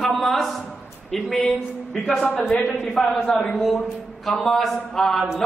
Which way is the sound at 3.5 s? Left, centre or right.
Centre.